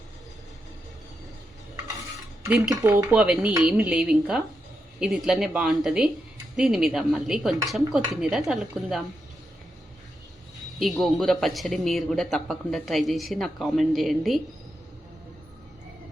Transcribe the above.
దీనికి పోపు అవన్నీ ఏమి లేవు, ఇంకా ఇది ఇట్లనే బాగుంటుంది. దీని మీద మళ్ళీ కొంచెం కొత్తిమీర చల్లుకుందాం. ఈ గోంగూర పచ్చడి మీరు కూడా తప్పకుండా ట్రై చేసి నాకు కామెంట్ చేయండి.